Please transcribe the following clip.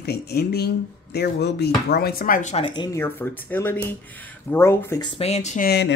Ending. There will be growing. Somebody was trying to end your fertility, growth, expansion, and